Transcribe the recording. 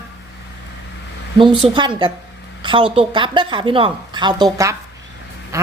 หนุ่มสุพรรณกับเข้าตัวกลับเด้อค่ะพี่น้องเข้าตัวกลับ